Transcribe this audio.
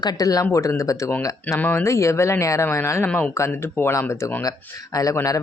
கட்டில்லாம் போட்டிருந்து பார்த்துக்கோங்க. நம்ம வந்து எவ்வளோ நேரம் வேணாலும் நம்ம உட்காந்துட்டு போகலாம் பார்த்துக்கோங்க. அதில் கொஞ்ச நேரம்.